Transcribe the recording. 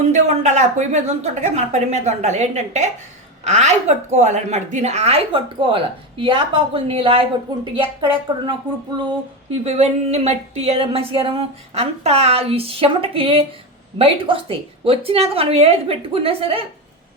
ముందే ఉండాలి, ఆ పొయ్యి మీద ఉంటుండగా మన పని మీద ఉండాలి. ఏంటంటే ఆయి పట్టుకోవాలన్నమాట. దీన్ని ఆయి పట్టుకోవాలి. ఈ యాపాకులు నీళ్ళు ఆయి పట్టుకుంటే ఎక్కడెక్కడున్న కురుపులు ఇవన్నీ మట్టి ఏదో మసిగరము అంతా ఈ చెమటకి బయటకు వస్తాయి. వచ్చినాక మనం ఏది పెట్టుకున్నా సరే.